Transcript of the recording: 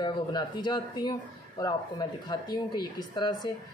वो बनाती जाती हूँ और आपको मैं दिखाती हूँ कि ये किस तरह से।